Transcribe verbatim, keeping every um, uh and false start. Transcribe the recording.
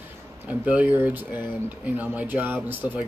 and billiards and, you know, my job and stuff like